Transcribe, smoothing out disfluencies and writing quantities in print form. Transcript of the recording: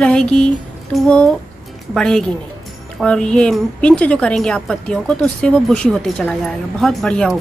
रहेगी तो वो बढ़ेगी नहीं, और ये पिंच जो करेंगे आप पत्तियों को तो उससे वो बुशी होते चला जाएगा, बहुत बढ़िया।